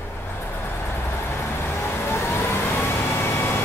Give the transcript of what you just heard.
(no speech)